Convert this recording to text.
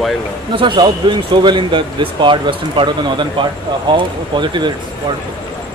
While now. No, sir, South doing so well in this part, western part of the northern part. How positive it's for?